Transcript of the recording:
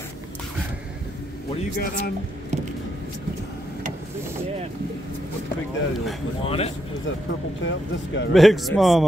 What do you got on? Big Daddy. What's Big Daddy look like? Want it? Is that purple tail? This guy right Big here, right? smallmouth.